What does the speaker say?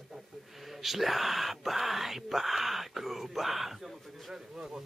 Шляпой по губам.